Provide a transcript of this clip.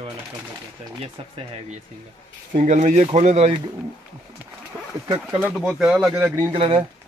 वाला कम होता है, ये सबसे हैवी है सिंगल। सिंगल में ये खोलें जरा, इसका कलर तो बहुत प्यारा लग रहा है, ग्रीन कलर है।